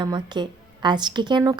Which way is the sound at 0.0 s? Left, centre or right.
Centre.